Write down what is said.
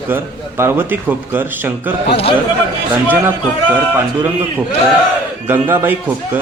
Parvati Khopkar, Shankar Khopkar, Ranjana Khopkar, Pandurang Khopkar, Gangabai Khopkar.